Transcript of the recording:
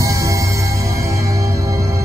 (no speech)